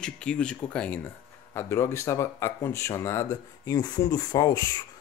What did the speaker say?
Quilos de cocaína. A droga estava acondicionada em um fundo falso.